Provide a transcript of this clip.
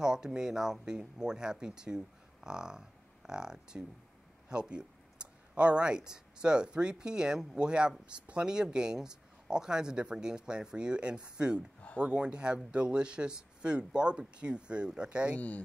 Talk to me, and I'll be more than happy to help you. All right, so 3 p.m. we'll have plenty of games, all kinds of different games planned for you, and food. We're going to have delicious food, barbecue food, okay?